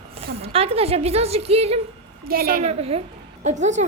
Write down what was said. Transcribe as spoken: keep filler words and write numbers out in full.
Tamam. Arkadaşlar biz azıcık yiyelim. Gelelim. Sonra, hı hı. Arkadaşlar.